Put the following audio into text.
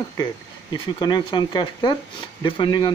If you connect some capacitor, depending on